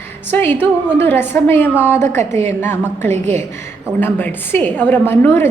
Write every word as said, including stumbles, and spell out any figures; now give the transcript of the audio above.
So ಇದು ಒಂದು ರಸಮಯವಾದ ಕಥೆಯನ್ನು ಮಕ್ಕಳಿಗೆ ಉಣಬಡಿಸಿ ಅವರ ಮನೋರಂಜನೆ.